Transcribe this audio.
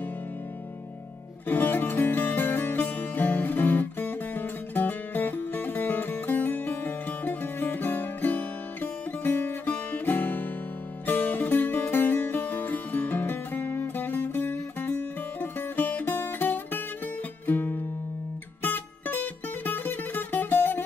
(no speech)